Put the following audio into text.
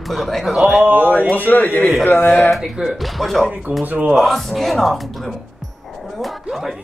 こういうことね、こういうことね。あー、面白いギミックだね。てく。よいしょ。ギミック面白い。あー、すげえな、ほんとでも。これは叩いて。